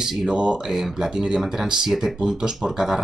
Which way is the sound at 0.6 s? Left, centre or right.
Centre.